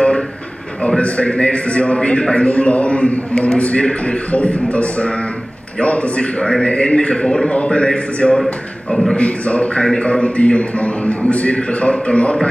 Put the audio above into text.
Aber es fängt nächstes Jahr wieder bei Null an. Man muss wirklich hoffen, dass ich eine ähnliche Form habe nächstes Jahr. Aber da gibt es auch keine Garantie und man muss wirklich hart dran arbeiten.